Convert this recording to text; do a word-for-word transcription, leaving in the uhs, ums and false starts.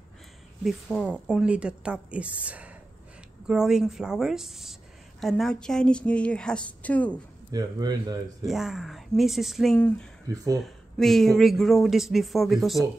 Before, only the top is growing flowers, and now Chinese New Year has two. Yeah, very nice. Yeah, Missus Ling. Before we before, regrow this before because before.